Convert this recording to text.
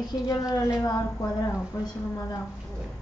Es que yo no lo he elevado al cuadrado, por eso no me ha dado.